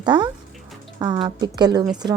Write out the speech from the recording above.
పిక్కలు మిశ్రమం.